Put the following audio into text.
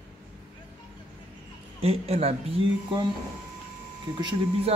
Et elle est habillée comme quelque chose de bizarre.